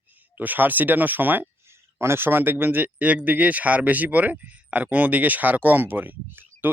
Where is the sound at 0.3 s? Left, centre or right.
Right.